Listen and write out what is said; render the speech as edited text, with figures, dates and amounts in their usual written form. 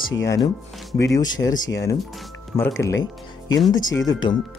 ചെയ്യാനും video share ചെയ്യാനും മറക്കല്ലേ. എന്ത് ചെയ്തിട്ടും.